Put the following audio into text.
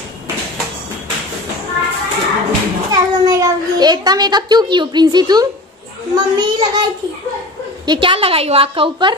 इतना मेकअप क्यों की हो प्रिंसी तुम? मम्मी लगाई थी। ये क्या लगाई हो आँख का ऊपर?